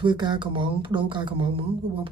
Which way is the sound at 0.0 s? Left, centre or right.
Centre.